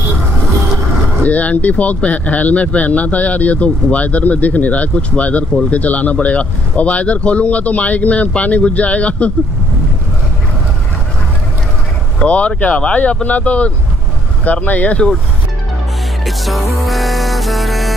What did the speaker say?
ये anti fog helmet पहनना था यार, ये तो वाइजर में दिख नहीं रहा है कुछ, वाइजर खोल के चलाना पड़ेगा, और वाइजर खोलूंगा तो माइक में पानी घुस जाएगा। और क्या भाई, अपना तो करना ही है शूट।